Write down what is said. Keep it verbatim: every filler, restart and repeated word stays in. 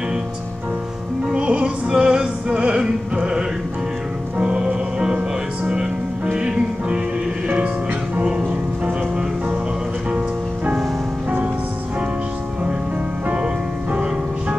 Nur sehen wir weisen in dieser Dunkelheit. Es ist ein.